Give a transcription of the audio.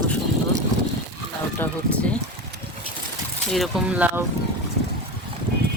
সুন্দর লাউটা হচ্ছে, এরকম লাউ।